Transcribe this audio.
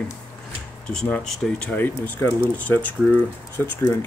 Does not stay tight, and it's got a little set screw. Set screw and